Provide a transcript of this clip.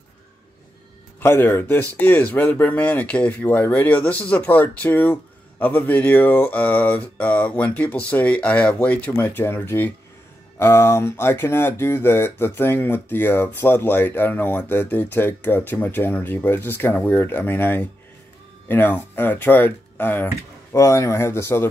Hi there, this is Red the Bear Man at KFUI Radio. This is a part two of a video of when people say I have way too much energy. I cannot do the thing with the floodlight. I don't know what that they take too much energy, but it's just kind of weird. I mean, I tried. Well, anyway, I have this other